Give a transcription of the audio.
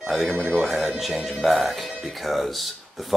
I think I'm going to go ahead and change them back because the